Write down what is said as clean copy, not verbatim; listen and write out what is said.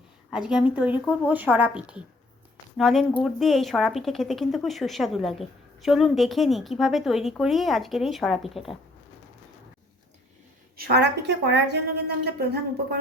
আজকে আমি তৈরি করব সরা পিঠে। নলেন গুড় দিয়ে এই সরা পিঠে খেতে কিন্তু খুব সুস্বাদু লাগে। চলুন দেখে নিই কীভাবে তৈরি করি আজকের এই সরা পিঠেটা। সরা পিঠে করার জন্য কিন্তু আমাদের প্রধান উপকরণ।